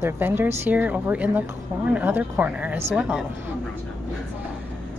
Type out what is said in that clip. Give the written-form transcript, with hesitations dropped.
Other vendors here over in the other corner as well.